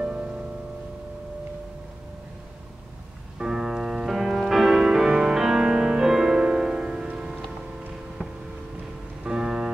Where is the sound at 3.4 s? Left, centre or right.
Centre.